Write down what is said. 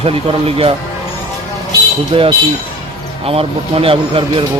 শাদী করার লিগা খুঁজতে আছি। আমার বর্তমানে আবুল খায়ের বিয়ের।